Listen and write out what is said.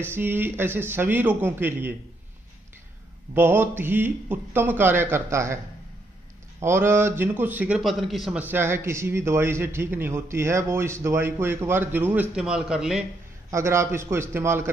ऐसे सभी रोगों के लिए बहुत ही उत्तम कार्य करता है। और जिनको शीघ्र पतन की समस्या है, किसी भी दवाई से ठीक नहीं होती है, वो इस दवाई को एक बार ज़रूर इस्तेमाल कर लें। अगर आप इसको इस्तेमाल